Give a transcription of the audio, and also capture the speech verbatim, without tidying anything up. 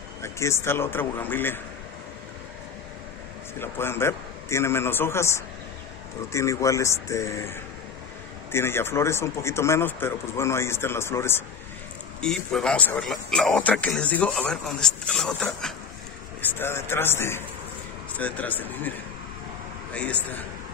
Aquí está la otra bugambilia. Si la pueden ver, tiene menos hojas, pero tiene igual, este, tiene ya flores, un poquito menos, pero pues bueno, ahí están las flores. Y pues vamos a ver la, la otra que les digo. A ver dónde está la otra. Está detrás de, está detrás de mí, miren. Ahí está.